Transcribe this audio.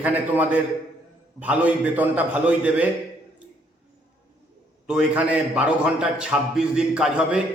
এখানে তোমাদের ভালোই বেতনটা ভালোই দেবে। তো এখানে 12 ঘন্টা 26 দিন কাজ হবে।